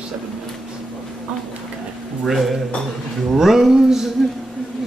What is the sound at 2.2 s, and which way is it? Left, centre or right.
A woman's voice, centre.